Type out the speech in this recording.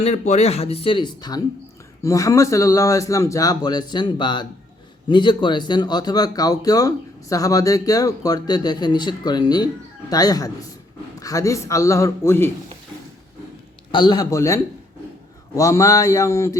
পরে হাদিসের স্থান। মুহাম্মদ সাল্লাল্লাহু আলাইহি ওয়াসাল্লাম যা বলেছেন বা নিজে করেছেন অথবা কাউকেও সাহাবাদেরকেও করতে দেখে নিষেধ করেননি, তাই হাদিস। হাদিস আল্লাহর ওহী। আল্লাহ বলেন, ওয়ামা।